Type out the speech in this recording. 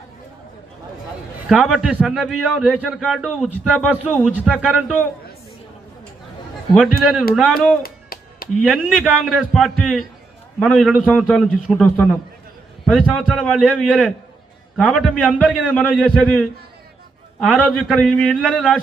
కాబట్టి సన్న బియ్యం, రేషన్ కార్డు, ఉచిత బస్సు, ఉచిత కరెంటు, వడ్డీ లేని రుణాలు, ఇవన్నీ కాంగ్రెస్ పార్టీ మనం ఈ 2 సంవత్సరాల నుంచి ఇచ్చుకుంటూ వస్తున్నాం. 10 సంవత్సరాలు వాళ్ళు ఏమి ఇయ్యలే. కాబట్టి మీ అందరికీ నేను మనవి చేసేది, ఆ రోజు ఇక్కడ మీ ఇళ్ళని.